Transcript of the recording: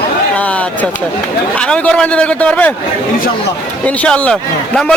আচ্ছা আচ্ছা, আগামী কোরবানিতে বের করতে পারবে? ইনশাল্লাহ। ইনশাআল্লাহ। দাম।